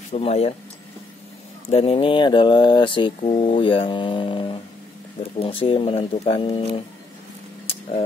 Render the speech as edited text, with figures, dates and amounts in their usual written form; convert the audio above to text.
Lumayan. Dan ini adalah siku yang berfungsi menentukan.